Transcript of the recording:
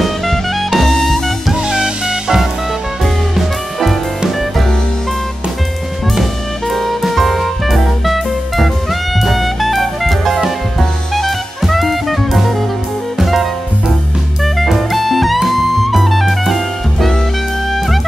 (no speech)